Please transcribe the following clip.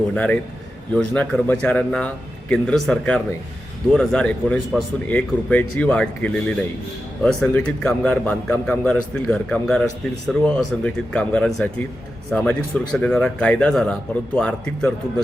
होणार आहेत. योजना कर्मचाऱ्यांना केंद्र सरकारने 2019पासून 1 रुपयाची वाढ केलेली नाही. असंघटित कामगार, बांधकाम कामगार असतील, घरकामगार असतील, सर्व असंघटित कामगारांसाठी सामाजिक सुरक्षा देणारा कायदा झाला, परंतु आर्थिक तरतूद.